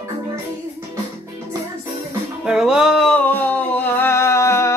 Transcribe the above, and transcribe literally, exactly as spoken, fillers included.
Hello.